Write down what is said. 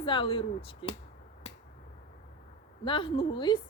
Зв'язали ручки. Нагнулись.